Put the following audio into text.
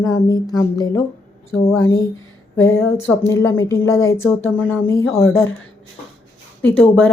आम्ही थांबलेलो. सो आणि वेळ स्वप्नीलला मीटिंगला जायचं होतं म्हणून आम्ही ऑर्डर तिथे उभं.